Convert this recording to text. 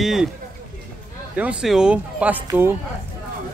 E tem um senhor, pastor.